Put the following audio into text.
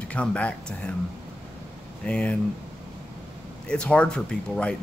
To come back to him. And it's hard for people right